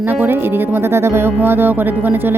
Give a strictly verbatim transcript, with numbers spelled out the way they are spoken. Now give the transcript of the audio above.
করে এদিকে তোমাদের দাদাভাইও খাওয়া দাওয়া করে দোকানে চলে।